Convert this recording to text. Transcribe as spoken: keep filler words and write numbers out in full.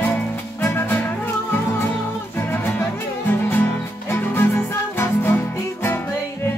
No, no, no, no, no, yo navegaré en tus mansas aguas, contigo me iré.